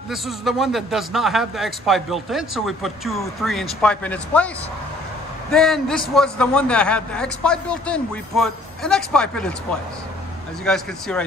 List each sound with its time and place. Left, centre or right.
0.1 s a man's voice: centre
5.5 s a man's voice: centre